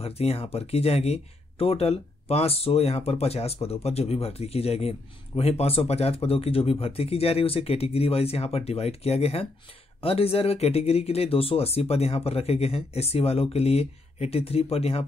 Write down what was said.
भर्ती यहाँ पर की जाएगी। टोटल 500 यहाँ पर 50 पदों पर जो भी भर्ती की जाएगी। वहीं 550 पदों की जो भी भर्ती की जा रही है उसे कैटेगरी वाइज यहाँ पर डिवाइड किया गया है। अनरिजर्व कैटेगरी के लिए 280 पद यहाँ पर रखे गए हैं। एससी वालों के लिए 83 पद यहाँ।